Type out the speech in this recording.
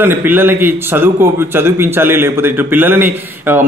పిల్లలకి చదివించాలి, లేకపోతే ఇటు పిల్లలని.